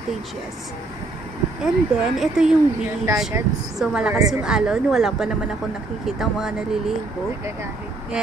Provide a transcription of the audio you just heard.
Cottages. And then, ito yung beach. So, malakas yung alon. Wala pa naman ako nakikita mga naliligo.